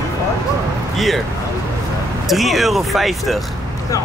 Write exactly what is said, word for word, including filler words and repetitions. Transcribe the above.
Hier. drie euro vijftig.